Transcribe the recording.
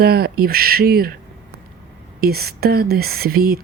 І вшир, і стане світ.